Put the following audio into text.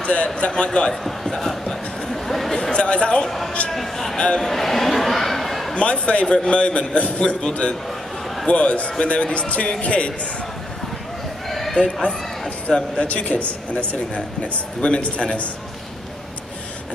Is that mic live? Is that on? My favourite moment of Wimbledon was when there were these two kids. There are two kids, and they're sitting there, and it's women's tennis. And